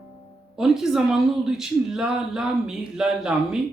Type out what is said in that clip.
12 zamanlı olduğu için la, la, mi, la, la, mi.